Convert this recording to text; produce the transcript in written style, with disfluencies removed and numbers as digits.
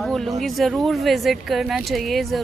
बोलूँगी ज़रूर विज़िट करना चाहिए।